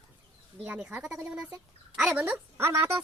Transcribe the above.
বিরিয়ানি খাওয়ার কথা বলে মনে হচ্ছে। আরে বন্ধু, আমার মা তো।